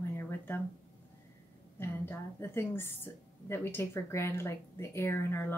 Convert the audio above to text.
When you're with them. And the things that we take for granted, like the air in our